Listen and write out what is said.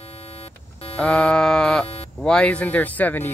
Why isn't there 70